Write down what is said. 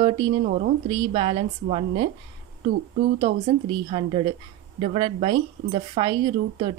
13ன்னு வரும். 3 balance 1 2, 2300 divided by இந்த 5 root.